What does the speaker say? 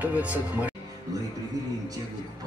Готовятся к но и привили им тягу к.